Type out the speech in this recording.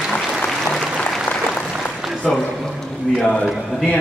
So the